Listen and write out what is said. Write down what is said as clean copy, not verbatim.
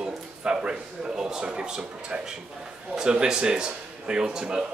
Fabric that also gives some protection. So this is the ultimate.